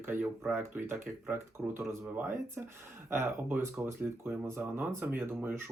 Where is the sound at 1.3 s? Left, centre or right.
Right.